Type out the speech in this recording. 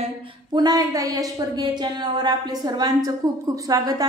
पुन्हा एकदा यश परगे चॅनलवर आपले सर्वांचं खूप खूप स्वागत.